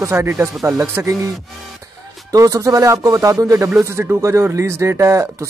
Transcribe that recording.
सारी डिटेल्स पता लग सकेंगी। तो सबसे पहले आपको बता दूं जो WCC 2 का जो रिलीज डेट है तो।